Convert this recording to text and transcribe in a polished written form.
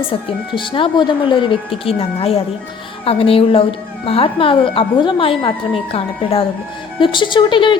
സത്യം കൃഷ്ണാബോധമുള്ള ഒരു വ്യക്തിക്ക് നന്നായി അറിയാം. അങ്ങനെയുള്ള ഒരു മഹാത്മാവ് അപൂർവമായി മാത്രമേ കാണപ്പെടാറുള്ളൂ. വൃക്ഷച്ചുവട്ടിലൊരു